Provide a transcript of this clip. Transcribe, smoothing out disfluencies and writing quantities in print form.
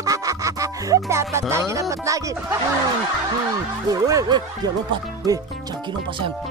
Dapat lagi, dapat lagi. Weh, weh, weh, dia lompat. Weh, Cangki lompat sayang.